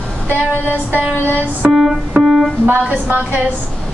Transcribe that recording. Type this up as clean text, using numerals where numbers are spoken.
Daedalus, Daedalus, Marcus, Marcus.